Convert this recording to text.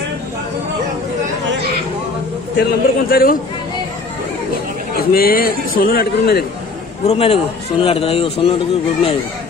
तेरा नंबर कौन सा है वो? इसमें सोनू लाटकर में देखो, ग्रुप में देखो, सोनू लाटकर, यो सोनू लाटकर ग्रुप में देखो।